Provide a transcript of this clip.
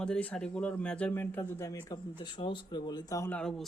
আমাদের এই শাড়িগুলোর মেজারমেন্টটা যদি আমি একটু আপনাদের সহজ করে বলি তাহলে আরও বুঝতে।